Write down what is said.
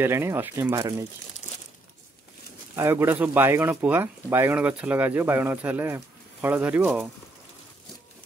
ହେଲେଣି ଅଷ୍ଟମୀ ଭାର ନେଇକି। ଆଉ ଏଗୁଡ଼ା ସବୁ ବାଇଗଣ ପୁହା, ବାଇଗଣ ଗଛ ଲଗାଯିବ। ବାଇଗଣ ଗଛ ହେଲେ ଫଳ ଧରିବ। ଆଉ।